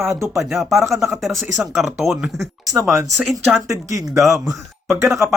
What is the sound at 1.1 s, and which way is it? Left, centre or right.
Speech, centre.